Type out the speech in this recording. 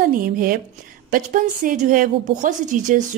Name है। बचपन से जो है वो बहुत से टीचर्स।